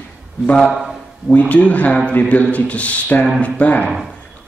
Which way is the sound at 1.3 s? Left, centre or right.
Left.